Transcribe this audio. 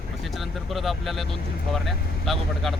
मग त्याच्यानंतर परत आपल्याला 2-3 फवारण्या लागोपाठ काढता.